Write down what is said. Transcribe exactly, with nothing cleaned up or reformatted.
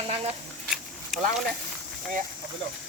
นั่งนะ เอาล้างมันเลยเอาเงี้ย เอาไปเลย